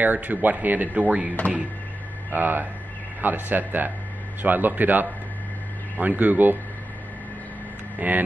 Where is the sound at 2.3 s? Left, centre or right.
Right.